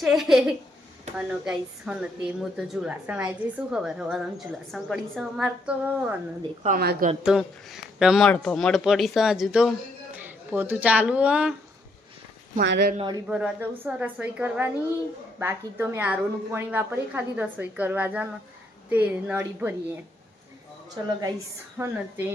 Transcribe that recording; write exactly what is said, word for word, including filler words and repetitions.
છે. અને ગાઈસ, હન તે હું તો ઝુલાસણ આવી જઈશું. ખબર હવાર ઝુલાસણ પડી છે અમાર તો. અને દેખો, અમાર ઘર તો રમણ ભમણ પડી છે. હજુ તો પોતું ચાલુ હ. મારે નળી ભરવા જવું છે રસોઈ કરવાની. બાકી તો મેં આરોનું પાણી વાપરી, ખાલી રસોઈ કરવા જાન તે નળી ભરીએ. ચલો ગાઈસ, હન તે.